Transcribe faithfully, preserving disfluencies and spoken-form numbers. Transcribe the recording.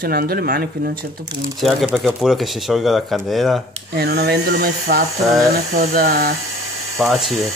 Ustionando le mani, quindi a un certo punto. Sì, anche perché ho paura che si sciolga la candela. Eh, non avendolo mai fatto, non è Eh. una cosa facile.